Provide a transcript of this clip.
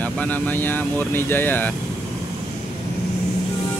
Apa namanya, Murni Jaya.